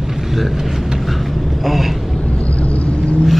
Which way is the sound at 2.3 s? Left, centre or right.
Left.